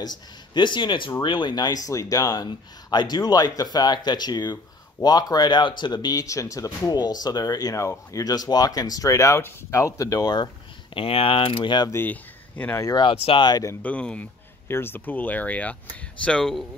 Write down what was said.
This unit's really nicely done. I do like the fact that you walk right out to the beach and to the pool, so there, you know, you're just walking straight out the door, and we have the, you know, you're outside and boom, here's the pool area. So